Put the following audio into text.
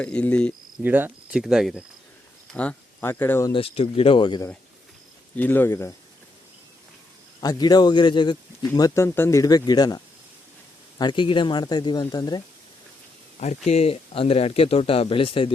ಇಲ್ಲಿ ಗಿಡ ಚಿಕ್ಕದಾಗಿದೆ, ಆ ಕಡೆ ಒಂದಷ್ಟು ಗಿಡ ಹೋಗಿದ್ದಾವೆ, ಇಲ್ಲಿ ಹೋಗಿದ್ದಾವೆ. ಆ ಗಿಡ ಹೋಗಿರೋ ಜಾಗಕ್ಕೆ ಮತ್ತೊಂದು ತಂದು ಇಡ್ಬೇಕು ಗಿಡನ. ಅಡಿಕೆ ಗಿಡ ಮಾಡ್ತಾಯಿದ್ದೀವಿ ಅಂತಂದರೆ, ಅಡಿಕೆ ಅಂದರೆ ಅಡಿಕೆ ತೋಟ ಬೆಳೆಸ್ತಾ ಇದ್ದೀವಿ.